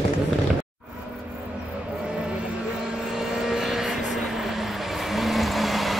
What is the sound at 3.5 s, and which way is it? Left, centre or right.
Vehicle, centre.